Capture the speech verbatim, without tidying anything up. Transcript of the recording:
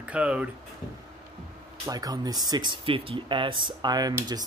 Code. Like on this six fifty S, I am just